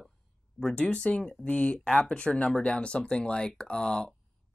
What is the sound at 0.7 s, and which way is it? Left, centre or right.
Speech, left.